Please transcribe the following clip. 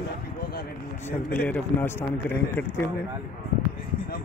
सब प्लेयर अपना स्थान ग्रहण करते हुए।